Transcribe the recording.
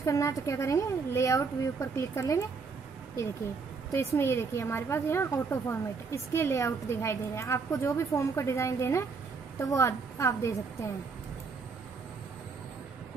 करना है तो क्या करेंगे, लेआउट व्यू पर क्लिक कर लेंगे। ये देखिए, तो इसमें ये देखिए हमारे पास यहाँ ऑटो फॉर्मेट इसके लेआउट दिखाई दे रहे हैं। आपको जो भी फॉर्म का डिज़ाइन देना है तो वो आप दे सकते हैं।